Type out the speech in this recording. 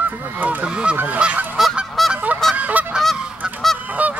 ବଢ଼ିଆ ଲାଗେ।